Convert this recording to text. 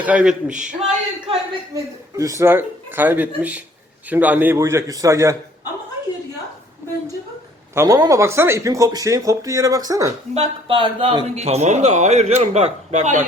Kaybetmiş. Hayır, kaybetmedim. Yusra kaybetmiş. Şimdi anneyi boyayacak. Yusra gel. Ama hayır ya. Bence bak. Tamam ama baksana ipin şeyin koptuğu yere baksana. Bak bardağımı geçiyor. Tamam da hayır canım, bak bak bak.